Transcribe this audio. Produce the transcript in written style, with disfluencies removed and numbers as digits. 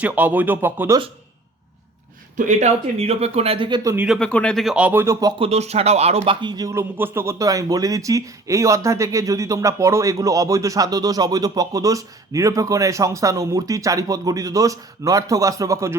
অবৈধ পক্ষদোষ। তো এটা হচ্ছে নিরপেক্ষ ন্যায় থেকে। তো নিরপেক্ষ ন্যায় থেকে অবৈধ পক্ষদোষ ছাড়াও আরও বাকি যেগুলো মুখস্থ করতে হবে আমি বলে দিচ্ছি। এই অধ্যায় থেকে যদি তোমরা পড়ো এগুলো অবৈধ সাধ্য দোষ, অবৈধ পক্ষদোষ, নিরপেক্ষ ন্যায় সংস্থান ও মূর্তি, চারিপদ গঠিত দোষ, নর্থক আস্ত্রবাক্য।